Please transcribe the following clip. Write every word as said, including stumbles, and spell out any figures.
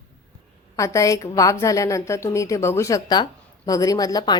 आता एक वाफ झाल्यानंतर तुम्ही इथे बघू शकता, भगरीमधलं पाणी.